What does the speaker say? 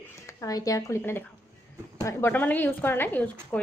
এতিয়া খুলি পিনে দেখাওঁ। বৰ্তমানলৈকে ইউজ কৰা নাই, ইউজ কৰি।